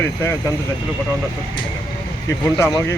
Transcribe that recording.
জানতে চাইছিল ঘটনাটা সত্যি কিনা। সেই ফোনটা আমাকে।